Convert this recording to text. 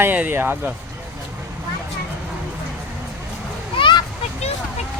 અહીંયા રહ્યા આગળ.